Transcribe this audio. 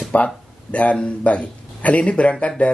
Cepat, dan baik. Hal ini berangkat dari